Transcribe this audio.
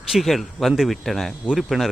கட்சிகள் வந்துவிட்டன. உறுப்பினர்.